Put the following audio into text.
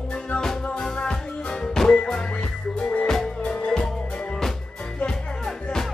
Going on all night over the soul. Yeah.